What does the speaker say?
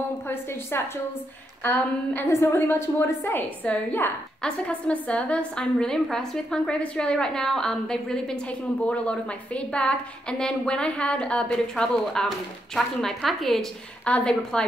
Postage satchels, and there's not really much more to say, so yeah. As for customer service, I'm really impressed with PunkRave Australia right now. They've really been taking on board a lot of my feedback, and then when I had a bit of trouble tracking my package, they replied